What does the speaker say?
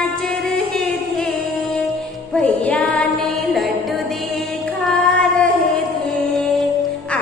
रहे थे, भैया ने लड्डू दिए खा रहे थे।